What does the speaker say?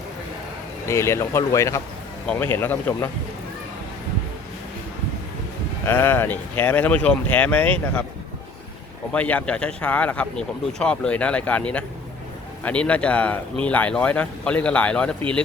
นี่เหรียญหลวงพ่อรวยนะครับ มองไม่เห็นนะท่านผู้ชมเนาะ นี่แท้ไหมท่านผู้ชมแท้ไหมนะครับ ผมพยายามจะช้าๆแหละครับนี่ผมดูชอบเลยนะรายการนี้นะ อันนี้น่าจะมีหลายร้อยนะเขาเล่นกันหลายร้อยนะปีลึก